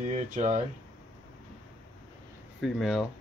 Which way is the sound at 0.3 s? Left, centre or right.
Right.